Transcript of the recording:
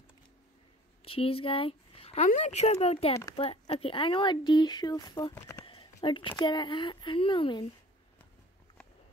Cheese guy. I'm not sure about that, but okay, I know what these two for are together. I don't know, man.